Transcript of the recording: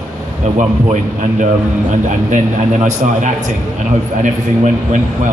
At one point, and then I started acting, and everything went well.